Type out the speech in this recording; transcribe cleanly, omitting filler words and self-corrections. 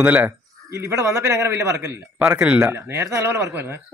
അല്ലേ? ഇവിടെ വന്നപ്പോ അങ്ങനെ വലിയ പറക്കലില്ല. പറക്കലില്ല. നേരത്തെ നല്ലപോലെ പറക്കുമായിരുന്നു.